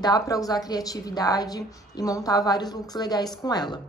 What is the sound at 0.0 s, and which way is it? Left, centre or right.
A woman's voice, centre.